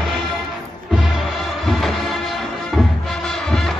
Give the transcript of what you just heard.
(no speech)